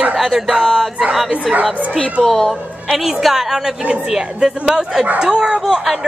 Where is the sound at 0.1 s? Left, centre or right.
Centre.